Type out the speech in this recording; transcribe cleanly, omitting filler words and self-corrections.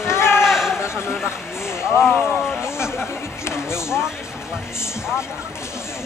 Benjamin Barbier. Oh non, le.